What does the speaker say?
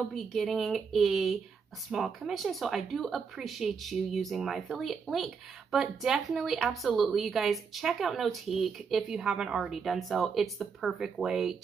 Be getting a small commission, so I do appreciate you using my affiliate link. But definitely, absolutely, you guys check out Notique if you haven't already done so. It's the perfect way